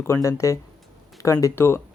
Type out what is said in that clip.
ಕಂಡಿತ್ತು.